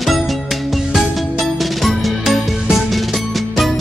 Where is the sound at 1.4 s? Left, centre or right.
Centre.